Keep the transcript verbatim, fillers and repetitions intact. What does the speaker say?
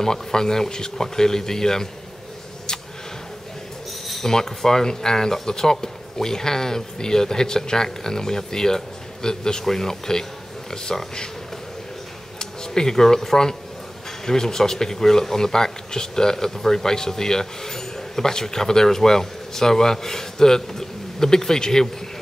Microphone there, which is quite clearly the um, the microphone, and up the top we have the uh, the headset jack, and then we have the, uh, the the screen lock key as such. Speaker grill at the front. There is also a speaker grill on the back, just uh, at the very base of the uh, the battery cover there as well. So uh, the, the big feature here.